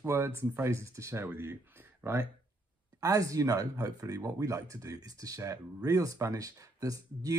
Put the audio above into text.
Words and phrases to share with you, right? As you know, hopefully, what we like to do is to share real Spanish that's